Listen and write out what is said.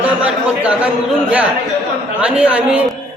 मार्फत जागा मिळून घ्या आणि आम्ही.